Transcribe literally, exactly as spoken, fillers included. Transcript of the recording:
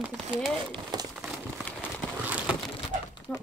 To see it. Not.